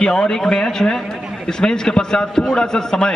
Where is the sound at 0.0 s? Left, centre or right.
Centre.